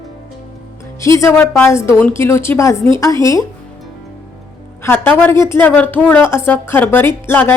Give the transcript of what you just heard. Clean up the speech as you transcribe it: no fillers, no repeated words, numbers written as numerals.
ही जवळपास 2 किलोची भाजणी आहे. हातावर घेतल्यावर थोडं असं खरबरीत लागायला.